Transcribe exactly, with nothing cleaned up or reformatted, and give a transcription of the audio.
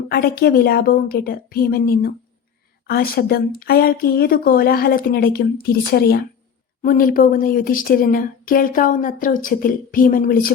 അടക്കിയ വിലാപവും കേട്ട് ഭീമൻ നിന്നു. ആ ശബ്ദം അയാൾക്ക് ഏതു കോലാഹലത്തിനിടയ്ക്കും തിരിച്ചറിയാം. മുന്നിൽ പോകുന്ന യുധിഷ്ഠിരന് കേൾക്കാവുന്നത്ര ഉച്ചത്തിൽ ഭീമൻ വിളിച്ചു.